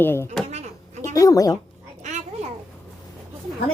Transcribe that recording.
예. 간장 마늘. 간장 이건 뭐예요? 아, 그거는.